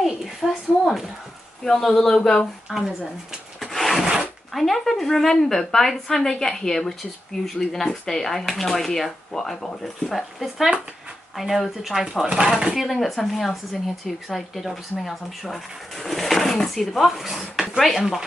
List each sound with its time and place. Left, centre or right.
0.0 s a sound: centre
1.6 s a woman's voice: centre
2.7 s speech: centre
3.6 s rub: centre
4.6 s a woman's voice: centre
11.3 s speech: centre
12.4 s speech: right
12.7 s speech: centre